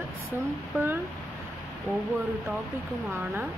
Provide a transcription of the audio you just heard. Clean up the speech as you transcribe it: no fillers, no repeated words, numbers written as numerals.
Simple ஒவ்வொரு டாப்பிக்குமான.